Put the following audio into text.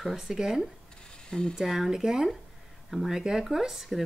Across again and down again. And when I go across, I'm going to